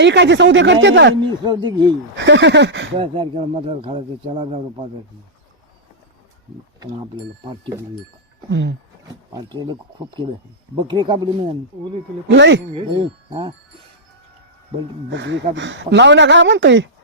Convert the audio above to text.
इकायचे सौदे करते तर. नाही, मी सौदे घेई. त्या तारखेला मटर खायचं, चला जाऊ 5 पण आपल्याला पार्टी करू एक. पार्टी खूप केलं, बकरी कापली मी. लई. हा, बकरी कापली. लावण्या काय म्हणतोय?